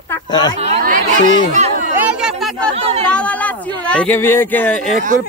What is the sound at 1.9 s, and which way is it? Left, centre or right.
Chatter, centre.